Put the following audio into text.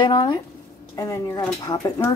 Lid on it, and then you're going to pop it in the